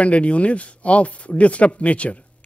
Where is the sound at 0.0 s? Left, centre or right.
Left.